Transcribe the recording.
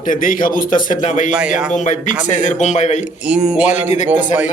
আপনি দেখা বুঝতেছেন না ভাই, ইন্ডিয়ান বোম্বাই, বিগ সাইজের বোম্বাই ভাই, কোয়ালিটি দেখতেছেন।